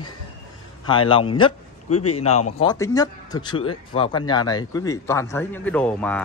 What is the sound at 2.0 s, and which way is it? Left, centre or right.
Speech, left.